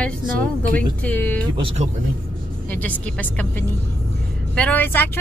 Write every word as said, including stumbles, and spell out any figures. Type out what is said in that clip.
No, going So keep it- to Keep us company. Yeah, just keep us company. Pero it's actually